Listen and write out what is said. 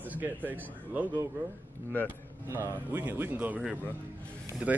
The Scat Pack's logo, bro. Nothing. Nah, we can go over here, bro. Do they